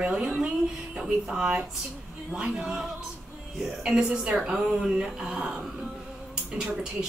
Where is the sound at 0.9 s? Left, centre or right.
Centre.